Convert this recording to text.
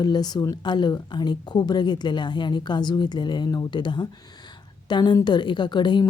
लसूण, आलं आणि खोबरं घेतलेलं आहे आणि काजू घेतलेले आहे 9 ते 10. त्यानंतर एका कढईमध्ये.